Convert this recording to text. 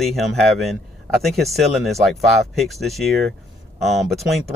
See him having, I think his ceiling is like 5 picks this year, between 3